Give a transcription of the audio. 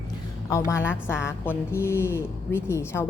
เอามารักษาคนที่วิถีชาว